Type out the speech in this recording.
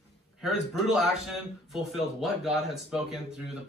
Herod's brutal action fulfilled what God had spoken through the